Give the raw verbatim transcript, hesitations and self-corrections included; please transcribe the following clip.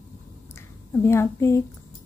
अब यहाँ पे एक।